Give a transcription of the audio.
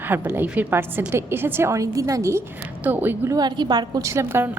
হার্বালাইফের পার্সেলটা এসেছে অনেক দিন আগেই, তো ওইগুলো আর কি বার করছিলাম, কারণ